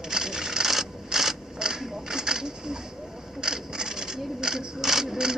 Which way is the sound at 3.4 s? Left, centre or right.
Centre.